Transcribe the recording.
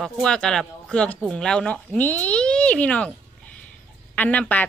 ครัวกับเครื่องปรุงเราเนาะ นี่พี่น้อง อันน้ำปลา